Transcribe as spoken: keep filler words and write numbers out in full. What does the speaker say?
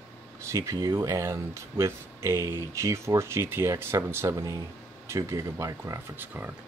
C P U and with a GeForce G T X seven seventy two gigabyte graphics card.